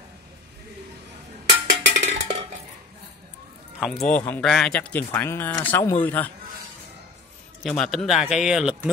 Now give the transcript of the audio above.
Hồng vô hồng ra chắc chừng khoảng 60 thôi. Nhưng mà tính ra cái lực nước.